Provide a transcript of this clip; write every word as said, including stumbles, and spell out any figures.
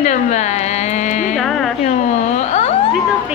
Naman. Oh my gosh. Oh. Little.